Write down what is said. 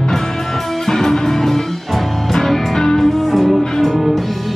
そこに。